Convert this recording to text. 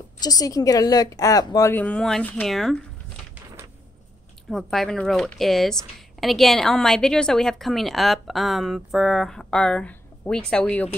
Just so you can get a look at volume 1 here, what 5 in a row is. And again, on my videos that we have coming up for our weeks that we will be